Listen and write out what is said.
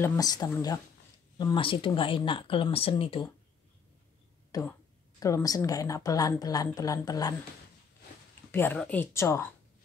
Lemes temen ya. Lemas itu nggak enak, kelemesan itu. Tuh, kelemesan nggak enak, pelan pelan pelan pelan biar eco.